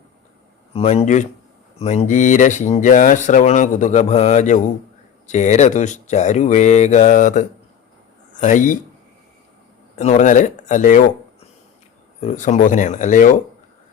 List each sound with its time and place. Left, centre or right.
0.7 s speech: left
9.9 s speech: left